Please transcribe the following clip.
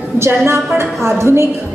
ज्यांना आपण आधुनिक.